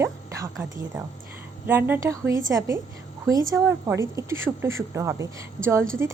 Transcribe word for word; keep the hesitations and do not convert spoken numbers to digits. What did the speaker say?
ঢাকা দিয়ে দাও। রান্নাটা হয়ে যাবে। হয়ে যাওয়ার পরে একটু শুকনো শুকনো হবে, জল যদি।